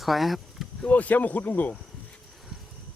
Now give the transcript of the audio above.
ค่อยนะครับ คือว่าเสียมาขุดลงดู